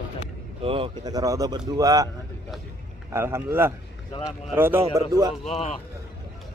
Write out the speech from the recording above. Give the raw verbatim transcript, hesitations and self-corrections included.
Tuh, kita ke Rodo berdua. Alhamdulillah. Rodo berdua.